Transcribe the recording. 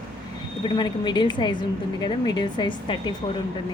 ఇప్పుడు మనకి middle size ఉంటుంది కదా, మిడిల్ సైజ్ 34 ఉంటుంది.